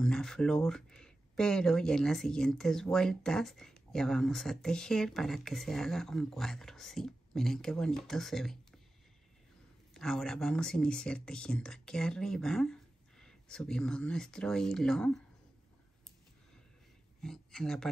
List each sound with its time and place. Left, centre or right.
0.0 s speech: centre
9.9 s speech: centre
17.2 s speech: centre